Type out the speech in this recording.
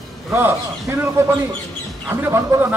र तिनीहरूको पनि हामीले भन्नुपर्दा।